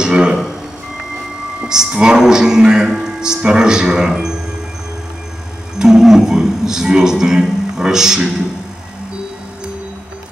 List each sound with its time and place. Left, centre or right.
0.0 s speech: centre
1.7 s speech: centre
5.8 s a man's voice: centre